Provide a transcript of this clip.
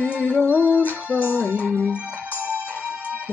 Don't cry.